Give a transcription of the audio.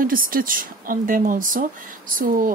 Going to stitch on them also. So